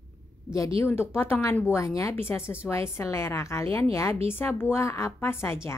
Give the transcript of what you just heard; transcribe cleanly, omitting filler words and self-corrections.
Jadi untuk potongan buahnya bisa sesuai selera kalian ya, bisa buah apa saja.